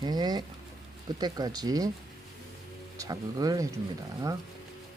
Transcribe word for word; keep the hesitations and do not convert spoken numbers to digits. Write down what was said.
이렇게 끝에까지 자극을 해줍니다.